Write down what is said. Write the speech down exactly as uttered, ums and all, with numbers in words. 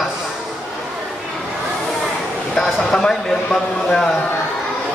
Itaas ang kamay, meron bang uh,